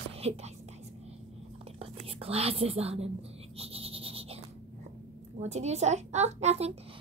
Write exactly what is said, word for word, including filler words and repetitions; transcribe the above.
Hey guys, guys, I'm gonna put these glasses on him. What did you say? Oh, nothing.